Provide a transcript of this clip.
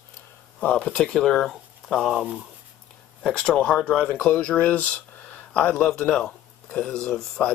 particular external hard drive enclosure is, I'd love to know, because if I